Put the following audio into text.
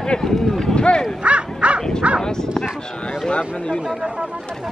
Hey! I have in the union.